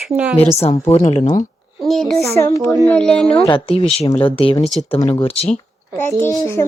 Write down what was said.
మీరు సంపూర్ణులను మీరు సంపూర్ణులను ప్రతి విషయంలో దేవుని చిత్తమును గూర్చి ప్రతి.